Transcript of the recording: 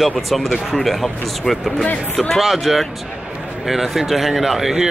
Up with some of the crew that helped us with the project, and I think they're hanging out in here.